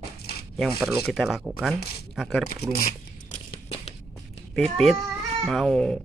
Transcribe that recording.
Yang perlu kita lakukan agar burung pipit mau